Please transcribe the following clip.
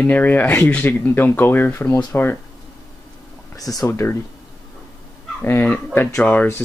Area, I usually don't go here for the most part because it's so dirty. And that drawer is